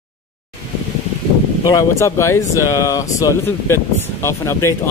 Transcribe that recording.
Alright, what's up guys? So a little bit of an update.